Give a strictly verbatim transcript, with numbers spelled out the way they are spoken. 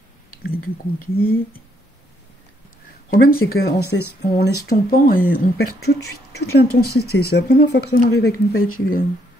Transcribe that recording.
Les deux côtés. Le problème, c'est qu'en en l'estompant, on perd tout de suite toute l'intensité. C'est la première fois que ça m'arrive avec une paillette Sheglam.